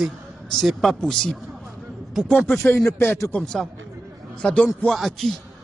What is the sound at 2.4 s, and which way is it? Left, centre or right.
Speech, left.